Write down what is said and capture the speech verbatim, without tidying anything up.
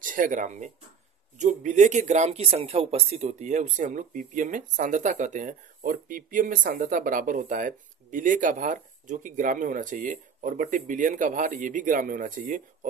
छह ग्राम में जो विलेय के ग्राम की संख्या उपस्थित होती है उसे हम लोग पीपीएम में सांद्रता कहते हैं। और पीपीएम में सांद्रता बराबर होता है विलेय का भार जो कि ग्राम में होना चाहिए और बटे विलयन का भार ये भी ग्राम में होना चाहिए। और।